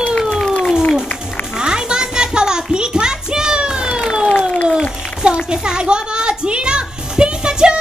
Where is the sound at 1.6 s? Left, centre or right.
Centre.